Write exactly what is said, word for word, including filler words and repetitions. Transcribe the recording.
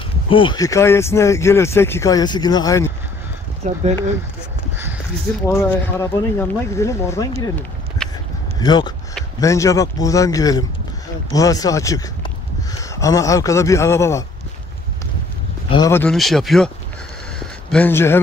Bu hikayesine gelirsek hikayesi yine aynı. Ya ben ön- bizim o arabanın yanına gidelim, oradan girelim. Yok. Bence bak buradan girelim. Evet. Burası açık. Ama arkada bir araba var. Araba dönüş yapıyor. Bence hemen.